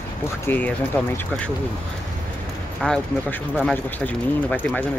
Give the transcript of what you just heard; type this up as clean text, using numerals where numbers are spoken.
Porque eventualmente o cachorro... Ah, o meu cachorro não vai mais gostar de mim, não vai ter mais a